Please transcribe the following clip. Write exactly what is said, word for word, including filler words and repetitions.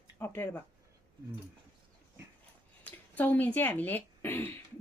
अप्ठ्यारो भयो। चाउमिन चाहिँ हामीले।